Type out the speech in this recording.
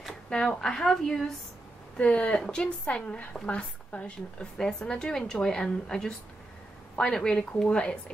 Now, I have used the ginseng mask version of this, and I do enjoy it, and I just find it really cool that it's